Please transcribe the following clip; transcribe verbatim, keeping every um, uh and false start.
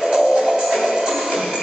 (no speech)